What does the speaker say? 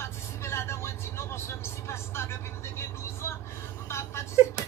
Patisipe ladan, mwen di non, paske m sipèsta depi m te gen 12 an, m pa patisipe.